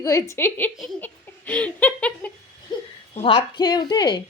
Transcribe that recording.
হয়েছে। ভাত খেয়ে উঠে।